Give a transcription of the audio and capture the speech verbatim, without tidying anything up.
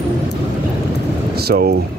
So.